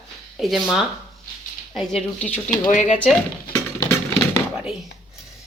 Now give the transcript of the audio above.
এই যে মা, এই যে রুটি ছুটি হয়ে গেছে। আবার এই।